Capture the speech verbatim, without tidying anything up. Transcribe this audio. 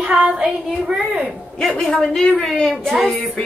We have a new room. Yeah, we have a new room Yes. to